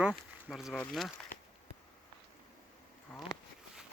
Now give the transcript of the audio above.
Bardzo ładne. O.